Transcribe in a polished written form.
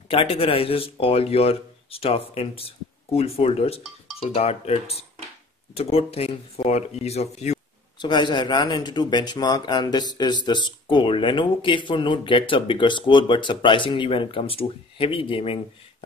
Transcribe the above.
Categorizes all your stuff in cool folders so that it's a good thing for ease of use. So guys, I ran AnTuTu benchmark and this is the score. Lenovo K4 Note gets a bigger score, but surprisingly when it comes to heavy gaming,